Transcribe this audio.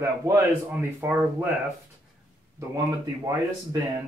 That was on the far left, the one with the widest bend.